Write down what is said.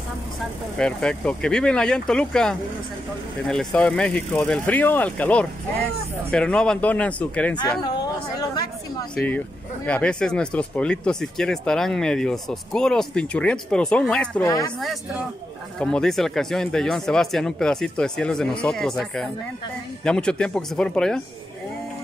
Perfecto. Que viven allá en Toluca, en el Estado de México, del frío al calor. Eso. Pero no abandonan su querencia. Ah, no, es lo máximo. Sí, a veces nuestros pueblitos, si quieren, estarán medios oscuros, pinchurrientos, pero son nuestros. Ah, nuestro. Como dice la canción de Joan Sebastián, un pedacito de cielo es de nosotros acá. ¿Ya mucho tiempo que se fueron para allá?